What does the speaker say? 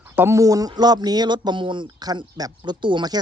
ประมูลรอบนี้รถประมูลคันแบบรถตู้มาแค่